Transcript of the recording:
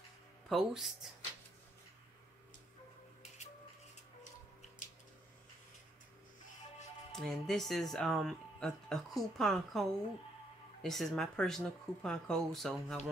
Post. And this is a coupon code. This is my personal coupon code, so I